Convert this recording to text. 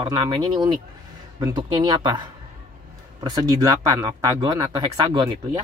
Ornamennya ini unik. Bentuknya ini apa? Persegi 8, oktagon atau heksagon itu ya.